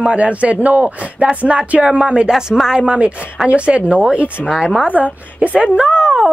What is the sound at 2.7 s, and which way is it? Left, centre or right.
A man's voice, right.